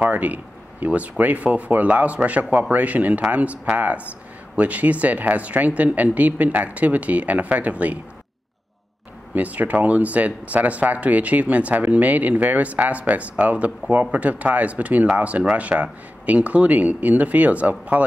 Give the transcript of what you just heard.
Party. He was grateful for Laos-Russia cooperation in times past, which he said has strengthened and deepened activity and effectively. Mr. Thongloun said satisfactory achievements have been made in various aspects of the cooperative ties between Laos and Russia, including in the fields of